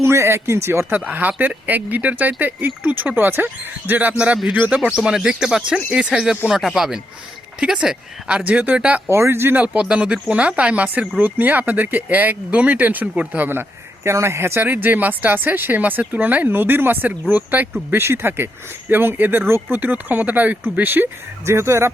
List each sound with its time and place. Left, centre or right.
0.0 s speech: right
4.8 s speech: centre
9.0 s speech: right
9.6 s speech: centre; by 14.6 s right
14.6 s speech: right
21.4 s speech: right